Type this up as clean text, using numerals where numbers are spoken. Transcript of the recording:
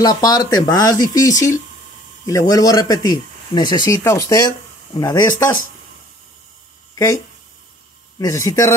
La parte más difícil, y le vuelvo a repetir, necesita usted una de estas, ¿ok? Necesita.